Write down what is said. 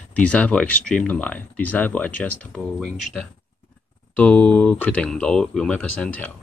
Design for extreme 同埋 design for adjustable range 咧，都決定唔到用咩 percentile。